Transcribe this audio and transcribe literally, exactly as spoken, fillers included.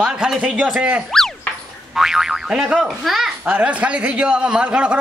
માલ ખાલી થઈ ગયો છે. તને કહું, આ રસ ખાલી થઈ ગયો, આમાં માલ ઘણો ખરો.